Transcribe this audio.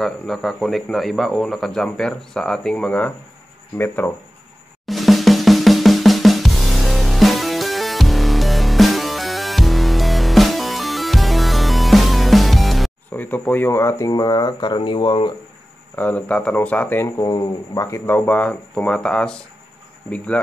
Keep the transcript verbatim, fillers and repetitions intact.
Naka-connect na iba o naka-jumper sa ating mga metro. So ito po yung ating mga karaniwang uh, nagtatanong sa atin kung bakit daw ba tumataas bigla.